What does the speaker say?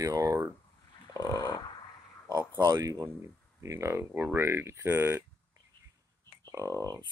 Yard. I'll call you when, you know, we're ready to cut.